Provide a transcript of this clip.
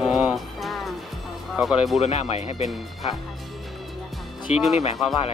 สร้าง เขาก็เลยบูรณะใหม่ให้เป็นพระ ชี้นิ้วนี่หมายความว่าอะไร?